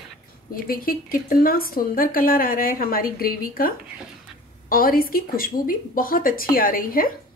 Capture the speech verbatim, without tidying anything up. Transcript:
ये देखिए कितना सुंदर कलर आ रहा है हमारी ग्रेवी का और इसकी खुशबू भी बहुत अच्छी आ रही है।